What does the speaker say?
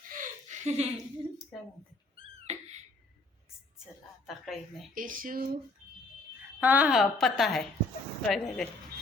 काय म्हणते? चला, आता काही नाही. इशू. हाँ, पता है, रहने दे.